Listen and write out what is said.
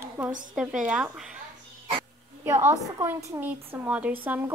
Most of it out. You're also going to need some water, so I'm